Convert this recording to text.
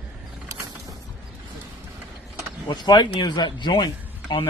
What's fighting you is that joint on